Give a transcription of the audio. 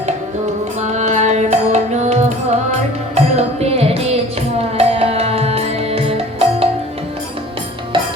তোমার মনোহর রূপের ছায়ায়।